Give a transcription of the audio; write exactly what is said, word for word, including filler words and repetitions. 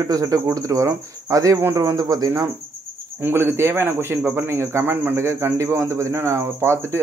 To செட்டை கொடுத்துட்டு வரோம். அதே போன்று வந்து பார்த்திங்கன்னா உங்களுக்கு தேவையான கொஷின் பேப்பர் நீங்கள் கமெண்ட் பண்ணுங்கள். கண்டிப்பாக வந்து பார்த்திங்கன்னா நான் பார்த்துட்டு.